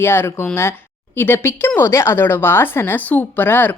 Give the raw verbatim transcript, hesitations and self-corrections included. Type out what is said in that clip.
இருக்குங்க. இதை பிக்கும் போதே அதோட வாசனை சூப்பராக இருக்கும்.